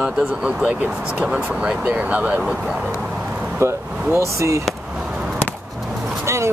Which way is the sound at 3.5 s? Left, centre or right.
Right.